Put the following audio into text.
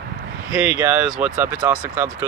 Hey guys, what's up? It's Austin Cloud, the